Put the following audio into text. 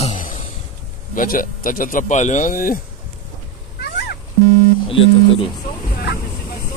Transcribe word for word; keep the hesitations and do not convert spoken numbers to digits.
Vai te, tá te atrapalhando e... Ali a tartaruga.